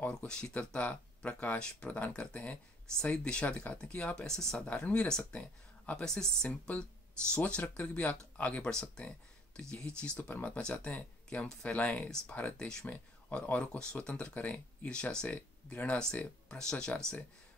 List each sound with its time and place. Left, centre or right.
0.2 s speech: centre
4.6 s speech: centre